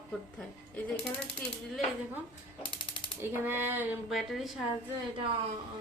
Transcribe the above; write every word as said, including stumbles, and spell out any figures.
করতে হয়। এই যে এখানে টিপ দিলে, এই দেখুন, এখানে ব্যাটারির সাহায্যে এটা।